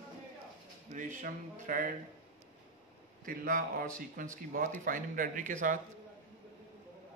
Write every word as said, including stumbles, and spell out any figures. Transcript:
रेशम, थ्रेड, तिल्ला और सीक्वेंस की बहुत ही फाइन एम्ब्रॉयडरी के साथ।